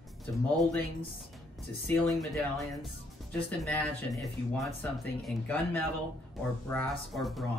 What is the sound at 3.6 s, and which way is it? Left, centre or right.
Speech, centre.